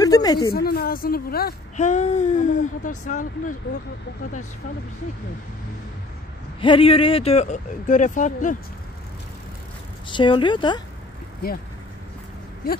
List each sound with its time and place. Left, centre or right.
0.0 s a sound: centre
0.5 s a woman's voice: left
6.6 s speech: left
10.0 s speech: centre